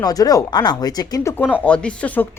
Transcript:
নজরেও আনা হয়েছে, কিন্তু কোনো অদৃশ্য শক্তি।